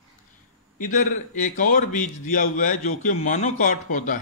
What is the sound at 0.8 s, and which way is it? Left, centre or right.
A man's voice, left.